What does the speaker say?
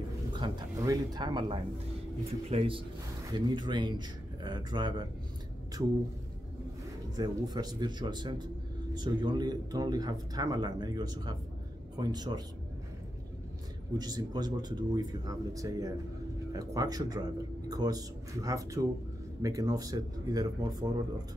You can really time align if you place the mid-range driver to the woofer's virtual center. So you don't only have time alignment, you also have point source, which is impossible to do if you have, let's say, a coaxial driver, because you have to make an offset either more forward or